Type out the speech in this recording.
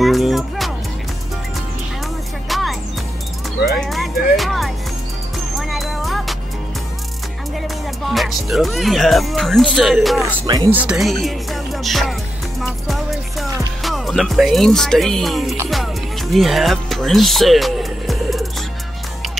Weirdo. I almost forgot. Right? I like the boss. When I grow up, I'm gonna be the boss. Next up, we have Princess main stage. On the main stage, we have Princess.